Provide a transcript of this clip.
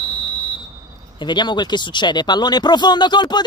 E vediamo quel che succede. Pallone profondo, colpo di